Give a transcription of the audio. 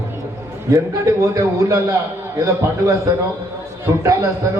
వెనకటి పోతే ఊళ్ళల్లో ఏదో పండుగ వస్తానో చుట్టాలు వస్తానో.